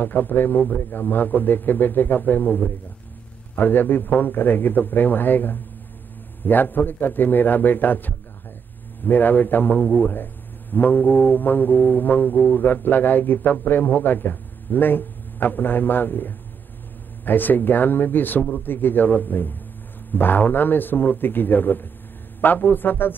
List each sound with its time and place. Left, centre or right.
0.0 s a man's voice: left